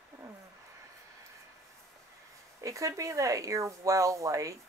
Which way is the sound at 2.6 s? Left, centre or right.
Right.